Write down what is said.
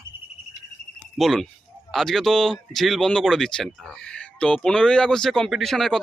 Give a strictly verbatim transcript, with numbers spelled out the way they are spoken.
বলুন, আজকে তো ঝিল বন্ধ করে দিচ্ছেন, তো পনেরোই আগস্ট যে কম্পিটিশনের কথা।